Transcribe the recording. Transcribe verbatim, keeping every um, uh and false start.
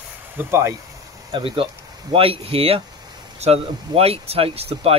The bait, and we've got weight here, so the weight takes the bait.